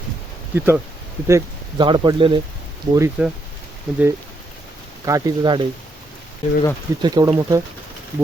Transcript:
तिथे एक झाड पडलेलं आहे बोरीचं, म्हणजे काठीचं झाड आहे. हे बघा, इथं केवढं मोठं.